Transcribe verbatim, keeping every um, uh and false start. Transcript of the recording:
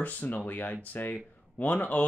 Personally, I'd say one oh.